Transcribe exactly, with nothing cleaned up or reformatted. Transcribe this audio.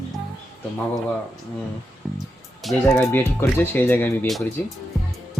তো মা বাবা উম, যে জায়গায় বিয়ে ঠিক করেছে সেই জায়গায় আমি বিয়ে করেছি।